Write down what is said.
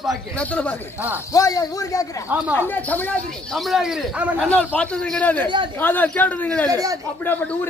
பாக்கு. வெத்தலை பாக்கு. ஓ, என் ஊர் கேக்குறேன். ஆமா. தமிழாகிரி. தமிழாகிரி. ஆமா. கண்ணால் பார்த்ததும் கிடையாது, காதால் கேட்டதும் கிடையாது. அப்படியாப்பட்ட ஊர்.